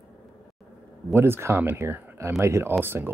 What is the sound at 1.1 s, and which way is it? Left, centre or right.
Speech, right.